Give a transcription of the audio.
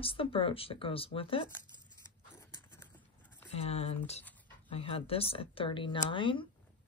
That's the brooch that goes with it. And I had this at 39.